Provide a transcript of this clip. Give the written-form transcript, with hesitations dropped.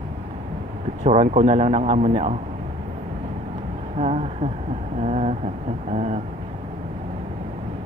Picturean ko na lang ng amo niya, oh.